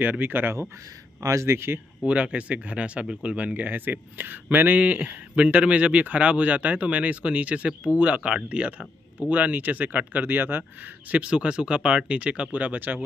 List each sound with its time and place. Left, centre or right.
0.0 s speech: right
1.2 s speech: right
1.5 s speech: right
2.0 s speech: right
11.1 s speech: centre